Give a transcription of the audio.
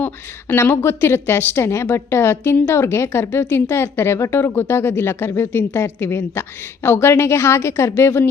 ನಮಗೆ ಗೊತ್ತಿರುತ್ತೆ ಅಷ್ಟೇ, ಬಟ್ ತಿಂದವ್ರಿಗೆ ಕರಿಬೇವು ತಿಂತಾ ಇರ್ತಾರೆ, ಬಟ್ ಅವ್ರಿಗೆ ಗೊತ್ತಾಗೋದಿಲ್ಲ ಕರಿಬೇವು ತಿಂತಾ ಇರ್ತೀವಿ ಅಂತ. ಒಗ್ಗರಣೆಗೆ ಹಾಗೆ ಕರಿಬೇವು.